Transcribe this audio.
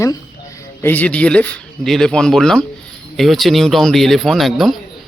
এই যে DLF 1 বললাম, এই হচ্ছে new town DLF 1 একদম।